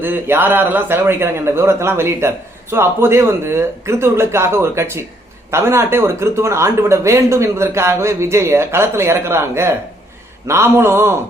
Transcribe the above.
யார் யாரெல்லாம் செலவழிக்கிறாங்க என்ற விவரத்தெல்லாம் வெளியிட்டார். ஸோ அப்போதே வந்து கிறிஸ்தவர்களுக்காக ஒரு கட்சி, தமிழ்நாட்டை ஒரு கிறிஸ்துவன் ஆண்டுவிட வேண்டும் என்பதற்காகவே விஜய களத்தில் இறக்குறாங்க. நாமளும்.